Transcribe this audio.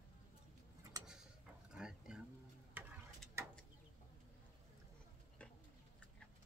Qab tiag.